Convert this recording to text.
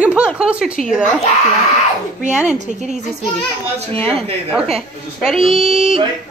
You can pull it closer to you though, if you want. Rhiannon, take it easy, sweetie. Rhiannon. Okay. Ready?